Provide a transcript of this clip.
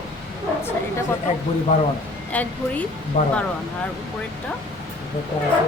আচ্ছা, এটা কত? 1 ভরি 12 আনা। 1 ভরি 12 12 আনা। আর উপরেরটা? উপরটা আছে।